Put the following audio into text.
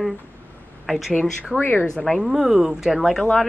I changed careers and I moved and like a lot